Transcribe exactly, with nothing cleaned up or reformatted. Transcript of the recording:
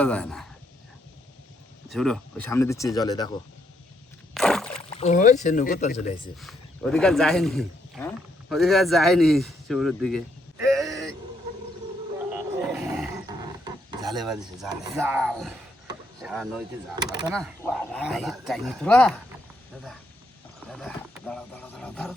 যায় না। ছোড়ো, ওই সামনে দিচ্ছে জলে, দেখো। ওই সে নৌকো তো চলে এসেছে, ওদিকে আর যায়নি। হ্যাঁ, ওদিকে আর যায়নি শুভ্রর দিকে। জালে বাজছে, জালে, জাল সারা নইতে জাল কথা না। বাবা, টাইম তোলা। দাদা দাদা, দাঁড়াও দাঁড়াও দাঁড়াও দাঁড়াও।